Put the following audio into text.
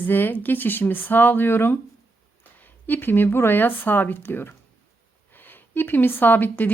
Geçişimi sağlıyorum. İpimi buraya sabitliyorum. İpimi sabitledim.